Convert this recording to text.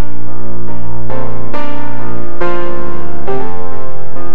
(no speech)